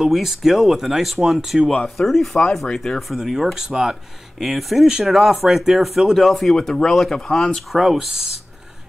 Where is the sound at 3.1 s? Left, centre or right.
Centre.